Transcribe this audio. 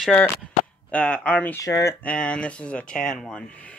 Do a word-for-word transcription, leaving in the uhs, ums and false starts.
Shirt, uh, army shirt, and this is a tan one.